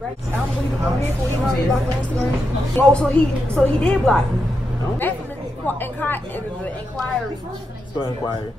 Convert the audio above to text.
I don't believe the here for. He already blocked on Instagram. Oh, so he did block me. That's the inquiry. Store inquiry.